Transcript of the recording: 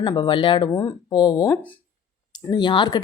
நம்ம விளையாடுவோம், போவோம். யார்கிட்ட.